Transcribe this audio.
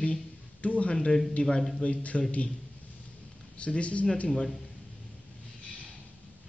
Be 200 divided by 30. So this is nothing but